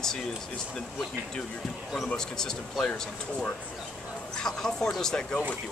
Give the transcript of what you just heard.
Is what you do. You're one of the most consistent players on tour. How far does that go with you?